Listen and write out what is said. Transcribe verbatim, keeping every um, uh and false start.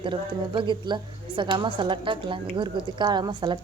तर तुम्ही बघितलं, सगळा मसाला टाकला. मी घरगुती काळा मसाला.